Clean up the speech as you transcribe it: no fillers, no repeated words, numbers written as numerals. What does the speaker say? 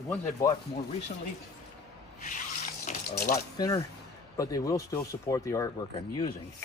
The ones I bought more recently are a lot thinner, but they will still support the artwork I'm using.